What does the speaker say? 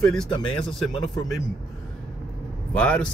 Feliz também, essa semana eu formei vários.